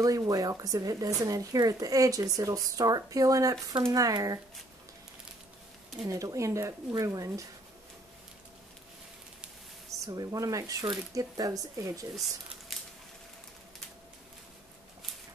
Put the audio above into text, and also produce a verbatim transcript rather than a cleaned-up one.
Really well, because if it doesn't adhere at the edges, it'll start peeling up from there and it'll end up ruined. So we want to make sure to get those edges.